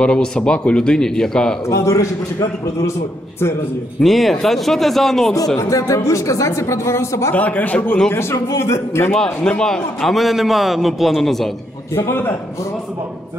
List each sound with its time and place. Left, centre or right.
0.0 s speech: centre
1.7 s speech: left
4.0 s a man's voice: centre
5.6 s speech: left
7.3 s a man's voice: left
8.1 s speech: left
9.1 s a man's voice: centre
11.9 s speech: left